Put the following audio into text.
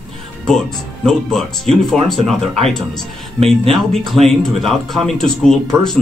Books, notebooks, uniforms, and other items may now be claimed without coming to school personally.